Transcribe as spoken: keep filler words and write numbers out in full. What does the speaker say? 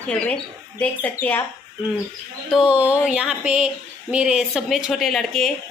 खेल रहे, देख सकते हैं आप। तो यहाँ पे मेरे सब में छोटे लड़के।